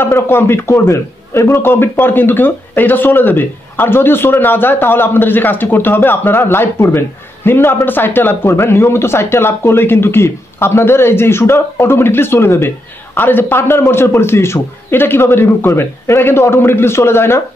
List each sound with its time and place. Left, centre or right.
0.0 s a man's voice: left